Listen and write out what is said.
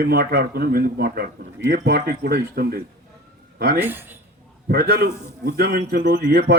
ఏం మాట్లాడుతున్నాం, ఎందుకు మాట్లాడుతున్నాం? ఏ పార్టీకి కూడా ఇష్టం లేదు. కానీ ప్రజలు ఉద్యమించిన రోజు ఏ పార్టీ.